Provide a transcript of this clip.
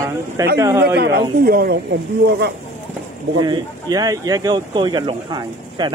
颠倒好用。用比我较无较。伊爱给我过一个龙海。